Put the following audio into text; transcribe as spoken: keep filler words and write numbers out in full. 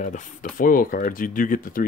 uh, the, the foil cards, you do get the three.